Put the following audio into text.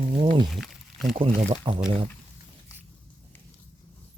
อ้ย บางคนก็บ่เอาเลยครับ